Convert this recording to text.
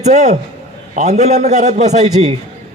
आंदोलन करत बसायची.